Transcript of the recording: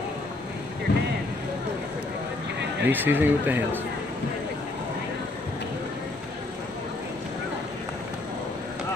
Knee seasoning with the hands.